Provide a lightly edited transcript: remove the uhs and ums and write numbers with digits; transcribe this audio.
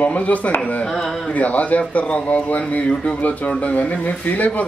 బొమ్మలు చూస్తాం కదా, ఇది ఎలా చేస్తారా బాబు అని మేము యూట్యూబ్ లో చూడడం ఇవన్నీ మేము ఫీల్ అయిపోతాం.